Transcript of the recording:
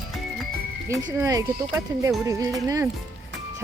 민치 누나 이렇게 똑같은데 우리 윌리는.